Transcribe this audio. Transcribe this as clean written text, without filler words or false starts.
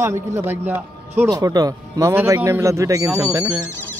আমি কিনলে বাইক না ছোট ছোট মামা বাইক না মিলা দুইটা কিনছেন, তাই না?